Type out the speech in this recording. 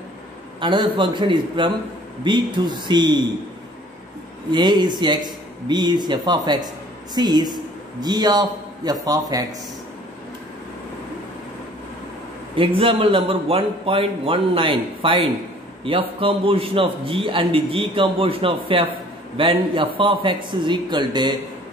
Another function is from B to C. A is x, B is f of x, C is g of f of x. Example number 1.19. Find f composition of g and g composition of f when f of x is equal to